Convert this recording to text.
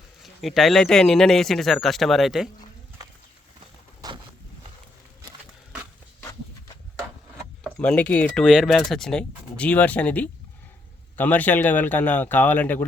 ఈ టైల్ అయితే నిన్ననే వేసిండు సార్ కస్టమర్ అయితే. బండికి 2 ఎయిర్ బ్యాగ్స్ వచ్చినాయి. జీ వర్షన్ ఇది. కమర్షియల్గా ఎవరికన్నా కావాలంటే కూడా.